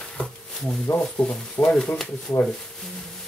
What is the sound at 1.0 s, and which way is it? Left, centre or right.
Speech, centre.